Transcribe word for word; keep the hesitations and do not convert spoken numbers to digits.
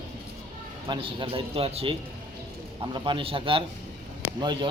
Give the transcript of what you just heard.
পানি শাখার দায়িত্ব আছি। আমরা পানি শাখার নয়জন।